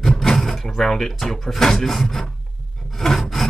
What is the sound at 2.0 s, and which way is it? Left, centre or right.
Filing, centre.